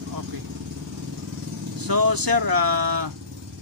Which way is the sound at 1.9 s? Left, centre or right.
Right.